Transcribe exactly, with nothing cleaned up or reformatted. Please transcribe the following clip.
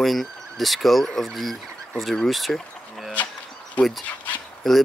In the skull of the of the rooster Yeah. with a little.